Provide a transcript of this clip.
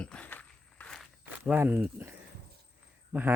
ว่าน มหา